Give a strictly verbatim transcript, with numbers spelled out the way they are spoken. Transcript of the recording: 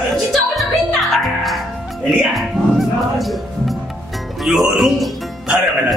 चलू ना भीतर। एलिया यो रूम भाड़ा में।